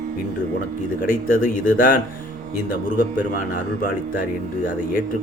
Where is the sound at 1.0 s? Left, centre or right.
Left.